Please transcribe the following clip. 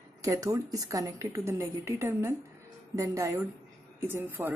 Cathode is connected to the negative terminal, then diode is in forward.